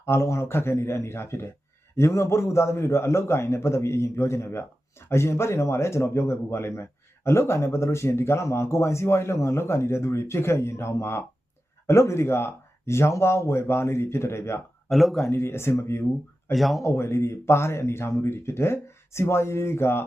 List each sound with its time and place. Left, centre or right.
0.0 s a man's voice: left
14.8 s speech: centre
15.2 s a man's voice: left
16.5 s speech: centre
16.8 s a man's voice: left